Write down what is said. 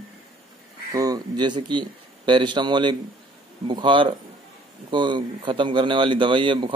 तो जैसे कि पैरासिटामोल एक बुखार को ख़त्म करने वाली दवाई है। बुखार।